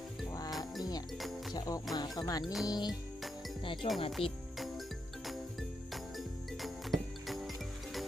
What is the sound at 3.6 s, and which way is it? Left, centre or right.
Speech, left.